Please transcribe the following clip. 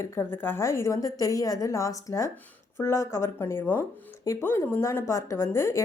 இருக்கிறதுக்காக. இது வந்து தெரியாது, லாஸ்ட்டில் ஃபுல்லாக கவர் பண்ணிடுவோம். இப்போது இந்த முந்தான பார்ட்டு வந்து.